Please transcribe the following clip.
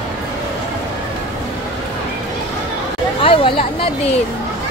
Ay, wala na din.